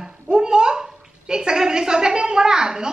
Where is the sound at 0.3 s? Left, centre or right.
Right.